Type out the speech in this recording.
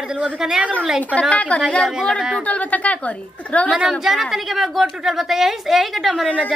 देलू, अभी खाने आ गेलू लाइन पर ना त का करी? कि भाई आवेला बा। गोड़ टूटल बा त का करी? मने हम जाना तनी कि हमरा गोड़ टूटल बा त यही के डमने न।